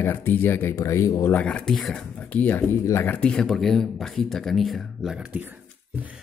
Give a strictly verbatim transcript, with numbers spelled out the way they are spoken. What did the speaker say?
Lagartilla que hay por ahí, o lagartija. Aquí, aquí, lagartija porque es bajita, canija, lagartija.